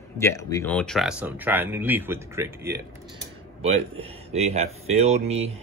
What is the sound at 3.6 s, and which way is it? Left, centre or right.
Speech, centre.